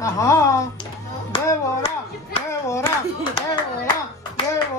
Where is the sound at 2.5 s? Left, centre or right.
Centre.